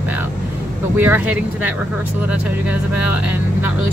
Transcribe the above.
About. But we are heading to that rehearsal that I told you guys about, and not really